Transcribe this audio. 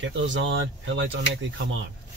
Get those on, headlights automatically come on.